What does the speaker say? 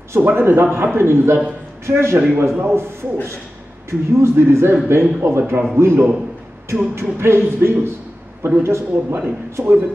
So what ended up happening is that Treasury was now forced to use the Reserve Bank overdraft window to pay its bills. But we just owed money. So we have a